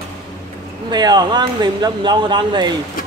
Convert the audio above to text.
毋袂哦，我毋留我通袂。